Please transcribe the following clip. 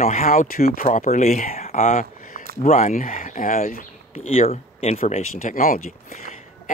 How to properly run your information technology.